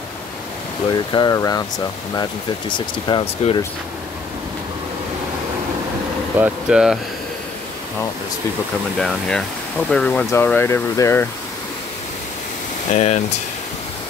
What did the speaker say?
Blow your car around, so imagine 50, 60 pound scooters. But, oh, there's people coming down here. Hope everyone's all right over there. And